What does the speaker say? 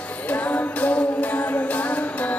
I'm going out of my mind.